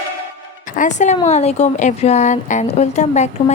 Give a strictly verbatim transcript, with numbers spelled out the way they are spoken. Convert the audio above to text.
আসসালামু আলাইকুম everyone and welcome back to my.